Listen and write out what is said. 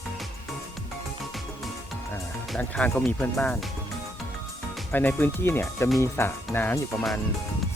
ด้านข้างก็มีเพื่อนบ้าน ภายในพื้นที่เนี่ยจะมีสระน้ำอยู่ประมาณ